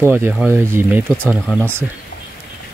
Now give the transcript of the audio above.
Tua thì họ gì mấy tốt cho nó xí.